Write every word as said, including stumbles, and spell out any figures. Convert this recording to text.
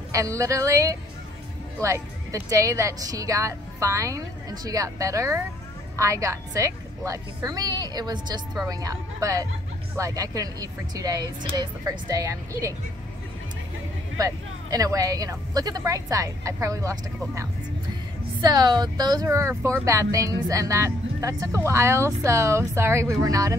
And literally, like the day that she got fine and she got better, I got sick. Lucky for me, it was just throwing up. But like I couldn't eat for two days. Today's the first day I'm eating. But in a way, you know, look at the bright side. I probably lost a couple pounds. So those were our four bad things, and that, that took a while. So sorry we were not in